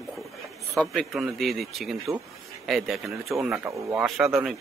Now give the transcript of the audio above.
Soft একটু দিয়ে দিচ্ছি কিন্তু। এই দেখেন, এটা হচ্ছে ওড়নাটা, অসাধারণ।